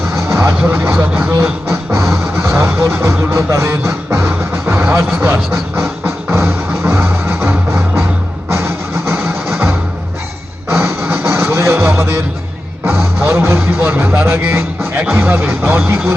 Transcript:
18টি চক্র সম্পন্ন করলো তাদের মার্চ পাস্ট। চলে যাবো আমাদের পরবর্তী পর্বে। তার আগে একইভাবে 9টি করে।